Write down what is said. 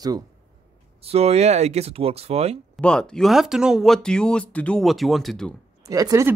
too. So yeah, I guess it works fine. But you have to know what to use to do what you want to do. Yeah, it's a little